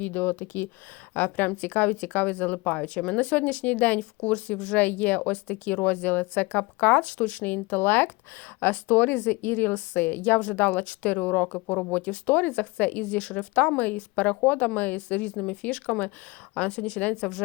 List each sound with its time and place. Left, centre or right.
0.0 s speech: left
4.8 s speech: left; by 17.4 s centre